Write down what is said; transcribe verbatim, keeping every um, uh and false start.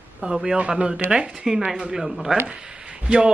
Behöver göra nu direkt innan jag glömmer det. Jag